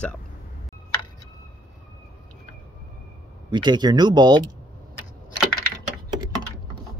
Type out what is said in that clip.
Out. We take your new bulb.